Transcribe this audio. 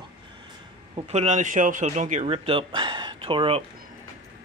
We'll put it on the shelf so it don't get ripped up, tore up.